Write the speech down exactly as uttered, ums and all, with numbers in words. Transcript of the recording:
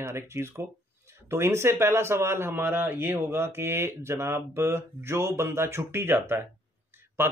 हर एक चीज़ को। तो इनसे पहला सवाल हमारा ये होगा कि जनाब, जो बंदा छुट्टी जाता है।